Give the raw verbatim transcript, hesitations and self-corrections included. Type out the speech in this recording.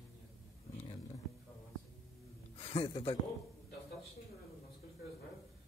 Нет, да? Информации не Это так. Ну, достаточно, насколько я знаю.